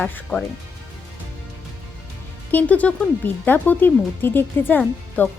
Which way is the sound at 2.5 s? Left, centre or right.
Centre.